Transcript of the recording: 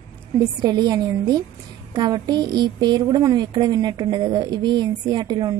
డిస్రెలీ అని ఉంది. కాబట్టి ఈ పేరు కూడా మనం ఎక్కడ విన్నట్టుండదు. ఇవి ఎన్సీఈఆర్టీలో.